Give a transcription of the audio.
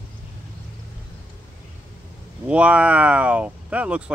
Wow, that looks